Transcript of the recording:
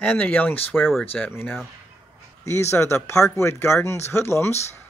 And they're yelling swear words at me now. These are the Parkwood Gardens hoodlums.